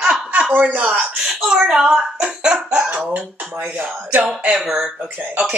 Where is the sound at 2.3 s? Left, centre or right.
Centre.